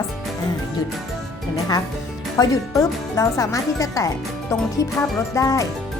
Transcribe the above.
หยุดเห็นไหมคะ พอหยุดปุ๊บ เราสามารถที่จะแตะตรงที่ภาพรถได้